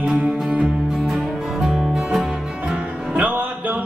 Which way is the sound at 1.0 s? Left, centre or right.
Centre.